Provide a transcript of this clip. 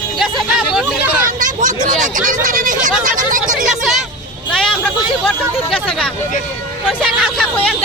গেছে গা, ভোট দিতে গেছে। তাই আমরা কইছি ভোট দিতে গেছে গা, কইছে কালকা কইেন।